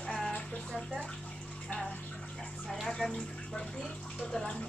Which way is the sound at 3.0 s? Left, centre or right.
Centre.